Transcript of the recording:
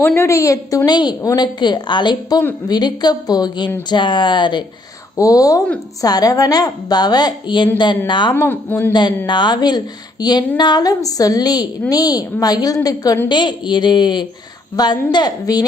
உன்னுடைய துணை உனக்கு அழைப்பும் விடுக்கப் போகின்றார். ஓம் சரவண பவ என்ற நாமம் உந்தன் நாவில் என்னாலும் சொல்லி நீ மகிழ்ந்து கொண்டே இரு. வந்த வினை.